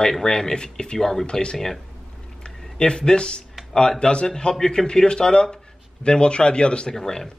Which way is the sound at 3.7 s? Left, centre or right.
Left.